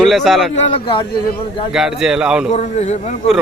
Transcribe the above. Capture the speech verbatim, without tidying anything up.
చాలంట. గాడి చేసే పని. గాడి చేయాలి, అవును. గుర్రం చేసే పని. గుర్రం.